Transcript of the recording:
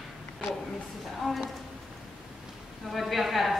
Missä sä olit. Sä voit vielä käydä.